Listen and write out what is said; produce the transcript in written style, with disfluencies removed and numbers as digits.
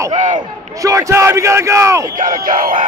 Go! Short time, you gotta go! You gotta go!